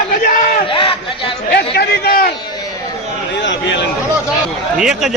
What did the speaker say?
1000.